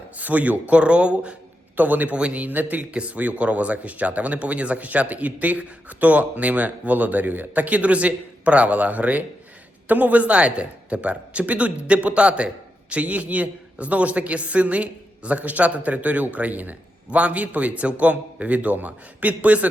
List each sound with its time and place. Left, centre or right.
0.2 s a man's voice: right
1.7 s speech: right
2.9 s a man's voice: right